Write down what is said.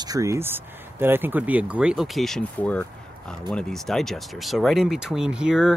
Trees that I think would be a great location for one of these digesters. So right in between here